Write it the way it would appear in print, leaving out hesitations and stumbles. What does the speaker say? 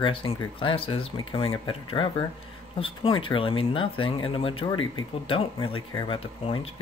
Progressing through classes, becoming a better driver, those points really mean nothing, and the majority of people don't really care about the points.